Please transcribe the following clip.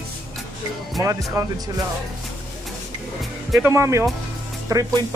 Mga discounted sila. Oh. Ito mami oh, 3.5.